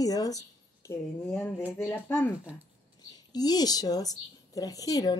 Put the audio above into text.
Que venían desde La Pampa. Y ellos trajeron.